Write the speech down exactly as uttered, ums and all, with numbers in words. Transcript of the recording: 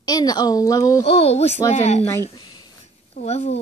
And a level Oh, what's that? eleven knight. Level.